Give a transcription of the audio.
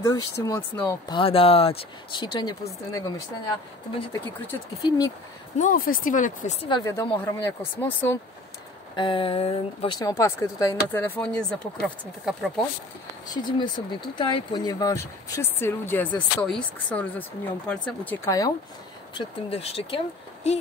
Dość mocno padać. Ćwiczenie pozytywnego myślenia. To będzie taki króciutki filmik. No, festiwal jak festiwal, wiadomo, Harmonia Kosmosu. Właśnie opaskę tutaj na telefonie za pokrowcem, taka propos. Siedzimy sobie tutaj, ponieważ wszyscy ludzie ze stoisk, sorry, zasłoniłam palcem, uciekają przed tym deszczykiem. I